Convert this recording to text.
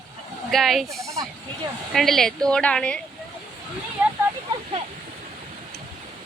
Guys, കണ്ടില്ലേ, തോടാണ്.